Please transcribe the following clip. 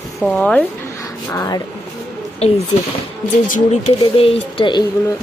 ফল, আর এই যে ঝুড়িতে দেবে এইগুলো।